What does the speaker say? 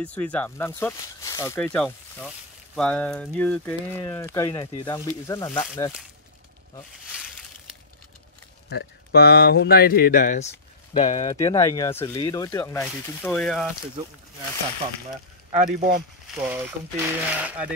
Suy giảm năng suất ở cây trồng. Đó. Và như cái cây này thì đang bị rất là nặng đây. Đó. Đấy. Và hôm nay thì để tiến hành xử lý đối tượng này thì chúng tôi sử dụng sản phẩm Adibom của công ty AD.